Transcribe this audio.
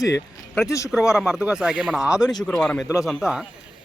ప్రతి శుక్రవారం అరుదుగా సాగే మన ఆదోని శుక్రవారం ఎద్దుల సంత.